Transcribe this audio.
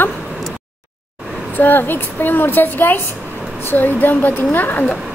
So fix பண்ணி முடிச்சாச்சு guys. So இதுதான் பார்த்தீங்கன்னா அந்த.